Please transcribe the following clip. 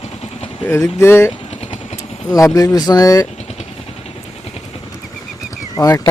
এদিক দিয়ে লাভলির পিছনে অনেকটা।